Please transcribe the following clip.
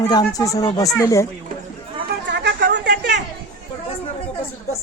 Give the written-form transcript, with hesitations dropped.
मध्ये आमचे सर्व बसलेले आहेत. जागा करून देते.